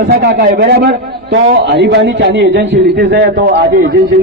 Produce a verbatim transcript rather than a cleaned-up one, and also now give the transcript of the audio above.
કાકાએ, બરાબર? તો હરિભાની ચાની એજન્સી લીધી છે, તો આજે એજન્સી.